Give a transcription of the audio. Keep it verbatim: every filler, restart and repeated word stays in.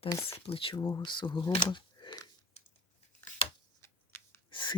Тез плечового суглоба.